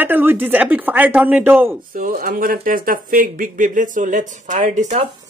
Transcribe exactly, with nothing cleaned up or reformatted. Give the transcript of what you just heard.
Battle with this epic fire tornado. So I'm gonna test the fake big Beyblade. So let's fire this up.